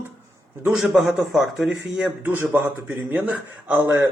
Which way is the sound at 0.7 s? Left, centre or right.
Centre.